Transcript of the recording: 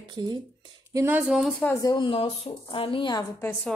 Aqui. E nós vamos fazer o nosso alinhavo, pessoal.